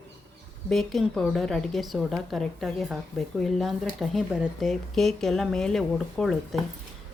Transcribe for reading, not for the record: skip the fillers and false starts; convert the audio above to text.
Baking powder, ಅಡುಗೆ soda ಕರೆಕ್ಟಾಗಿ ಹಾಕಬೇಕು, ಇಲ್ಲಾಂದರೆ ಕಹಿ ಬರುತ್ತೆ, ಕೇಕೆಲ್ಲ ಮೇಲೆ ಒಡ್ಕೊಳ್ಳುತ್ತೆ.